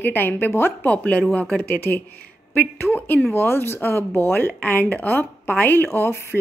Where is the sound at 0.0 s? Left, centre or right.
Left.